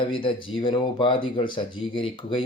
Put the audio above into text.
ജീവനോപാധികൾ സജ്ജീകരിക്കുകയും.